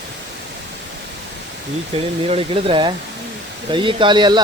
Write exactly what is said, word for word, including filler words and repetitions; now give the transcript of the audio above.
ಈ ಚಳಿ ನೀರೊಳಗೆ ಇಳಿದ್ರೆ ಕೈ ಕಾಲಿ ಎಲ್ಲ.